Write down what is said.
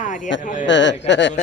Aria.